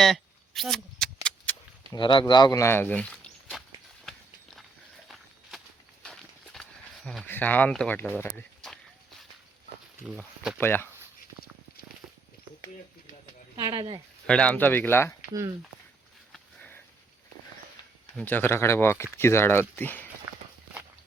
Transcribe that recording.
घराक जाऊक नाही अजून. शांत वाटलं जरा. पपया. खडे आमचा विकला. आमच्या घराकडे बघा कितकी झाडं होती.